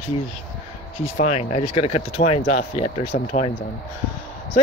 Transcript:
She's fine. I just got to cut the twines off yet. There's some twines on. So.